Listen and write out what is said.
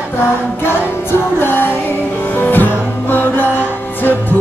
ต่างกันเท่าไร คำว่ารักจะพู